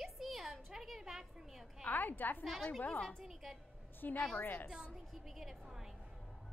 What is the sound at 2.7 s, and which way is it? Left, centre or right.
Speech, left.